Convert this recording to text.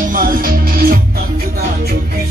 Var. Çok tatlı da çok güzel.